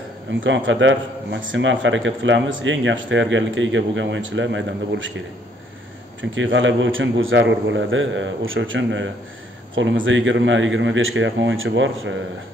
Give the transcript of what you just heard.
Imkon qadar maksimal harakat qilamiz. Eng yaxshi tayyorgarlikka ega bo'lgan o'yinchilar maydonda bo'lishi kerak. Chunki g'alaba uchun bu zarur bo'ladi. O'sha uchun qo'limizda 20-25 ga yaqin o'yinchi bor.